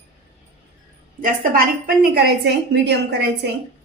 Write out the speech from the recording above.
जास्त बारीक पण नाही करायचंय, मीडियम करायचंय.